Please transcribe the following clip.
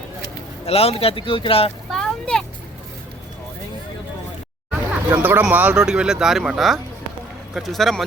ఎలా ఉంది కార్తీక్ ఇక్కడ? బాగుంది. ఇదంతా కూడా మాల్ రోడ్డుకి వెళ్ళే దారి మాట. ఇక్కడ చూసారా?